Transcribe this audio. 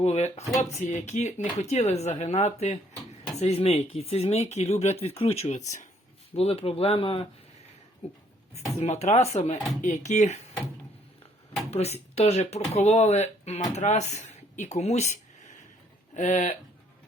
Були хлопці, які не хотіли загинати ці змійки. І ці змійки люблять відкручуватися. Були проблеми з матрасами, які теж прокололи матрас і комусь.